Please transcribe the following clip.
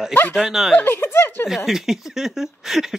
If you don't know, If